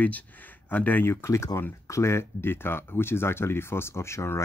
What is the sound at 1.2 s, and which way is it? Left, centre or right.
Speech, left.